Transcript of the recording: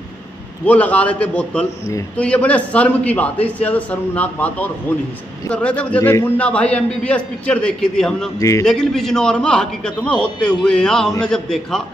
वो लगा रहे थे बोतल। तो ये बड़े शर्म की बात है, इससे ज्यादा शर्मनाक बात और हो नहीं सकती। कर रहे थे जैसे मुन्ना भाई MBBS picture देखी थी हमने, लेकिन बिजनौर में हकीकत में होते हुए यहाँ हमने जब देखा।